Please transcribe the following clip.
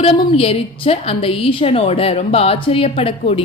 புறமும் எரிச்ச அந்த ஈசனோட ரொம்ப ஆச்சரியப்படக்கூடிய.